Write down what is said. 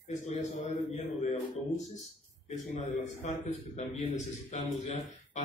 Esto ya se va a ver lleno de autobuses, es una de las partes que también necesitamos ya.